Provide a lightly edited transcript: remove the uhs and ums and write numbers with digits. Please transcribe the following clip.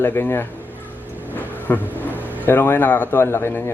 Talaga niya. Pero ngayon nakakatuwa, ang laki na niya.